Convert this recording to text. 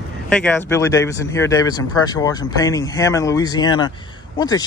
Hey guys, Billy Davidson here, Davidson Pressure Wash and Painting, Hammond, Louisiana. I want to